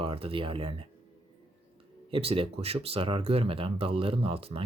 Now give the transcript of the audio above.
Bağırdı diğerlerine. Hepsi de koşup zarar görmeden dalların altından.